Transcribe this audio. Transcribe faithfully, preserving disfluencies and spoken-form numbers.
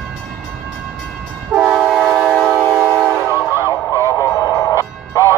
Ground problem.